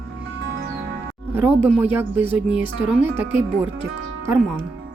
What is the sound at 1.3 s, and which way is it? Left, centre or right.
Speech, centre.